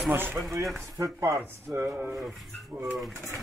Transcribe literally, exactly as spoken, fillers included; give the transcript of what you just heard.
Wenn du jetzt verparkst, äh, äh,